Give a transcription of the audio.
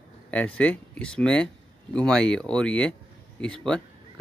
ऐसे इसमें घुमाइए और ये इस पर।